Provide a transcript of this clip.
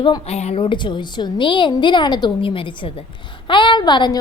ദൈവം അയാളോട് ചോദിച്ചു, നീ എന്തിനാണ് തൂങ്ങി മരിച്ചത്? അയാൾ പറഞ്ഞു,